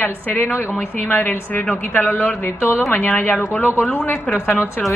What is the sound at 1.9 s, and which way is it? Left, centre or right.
Speech, left.